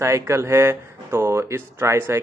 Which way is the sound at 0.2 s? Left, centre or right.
Right.